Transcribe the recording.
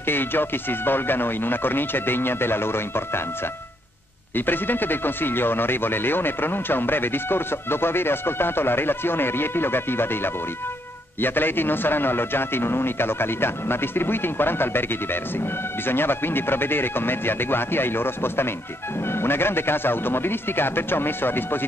Che i giochi si svolgano in una cornice degna della loro importanza. Il Presidente del Consiglio, onorevole Leone, pronuncia un breve discorso dopo aver ascoltato la relazione riepilogativa dei lavori. Gli atleti non saranno alloggiati in un'unica località, ma distribuiti in 40 alberghi diversi. Bisognava quindi provvedere con mezzi adeguati ai loro spostamenti. Una grande casa automobilistica ha perciò messo a disposizione